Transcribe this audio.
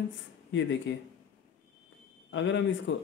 ये देखिए, अगर हम इसको